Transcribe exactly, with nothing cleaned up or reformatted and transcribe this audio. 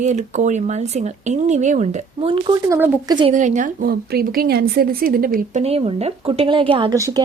മുയൽ, കോഴി, മത്സ്യങ്ങൾ എന്നിവയുമുണ്ട്. മുൻകൂട്ടി നമ്മൾ ബുക്ക് ചെയ്ത് കഴിഞ്ഞാൽ പ്രീ ബുക്കിംഗ് അനുസരിച്ച് ഇതിന്റെ വിൽപ്പനയുമുണ്ട്. കുട്ടികളെയൊക്കെ ആകർഷിക്കാൻ.